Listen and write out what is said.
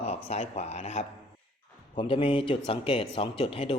ออกซ้ายขวานะครับ ผมจะมีจุดสังเกต 2 จุดให้ดู